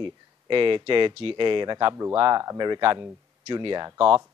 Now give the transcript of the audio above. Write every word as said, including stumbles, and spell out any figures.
เอ เจ จี เอ นะครับหรือว่า American Junior Golf.